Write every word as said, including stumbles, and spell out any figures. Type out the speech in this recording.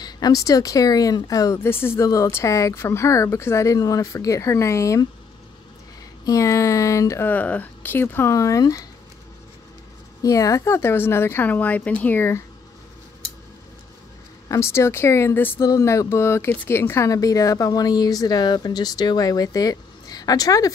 I'm still carrying, oh, this is the little tag from her because I didn't want to forget her name. And a coupon. Yeah, I thought there was another kind of wipe in here. I'm still carrying this little notebook. It's getting kind of beat up. I want to use it up and just do away with it. I tried to